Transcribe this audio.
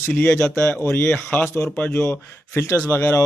लिया जाता है और ये ख़ास तौर पर जो फ़िल्टर्स वगैरह।